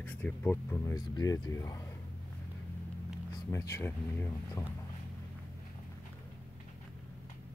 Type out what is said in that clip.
Tekst je potpuno izblijedio. Smeće je milion tona.